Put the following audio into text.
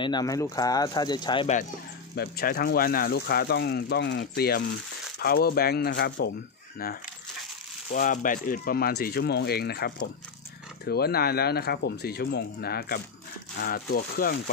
นะนำให้ลูกค้าถ้าจะใช้แบตแบบใช้ทั้งวันนะลูกค้าต้องเตรียม power bank นะครับผมนะ ว่าแบตอึดประมาณ 4 ชั่วโมงเองนะครับผม ถือว่านานแล้วนะครับผม 4 ชั่วโมงนะกับ ตัวเครื่อง